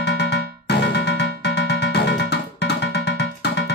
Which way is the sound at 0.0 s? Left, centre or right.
Left.